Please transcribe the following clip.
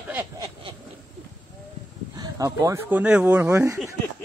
Rapaz, ficou nervoso, não foi?